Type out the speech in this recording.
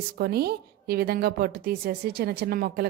తీసుకొని ఈ విధంగా పొట్టు తీసేసి చిన్న చిన్న ముక్కలు.